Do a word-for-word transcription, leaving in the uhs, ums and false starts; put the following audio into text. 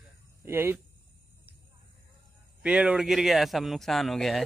यही पेड़ उड़ गिर गया है, सब नुकसान हो गया है।